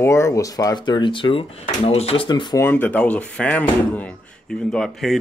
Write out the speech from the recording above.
Was 532, and I was just informed that that was a family room, even though I paid.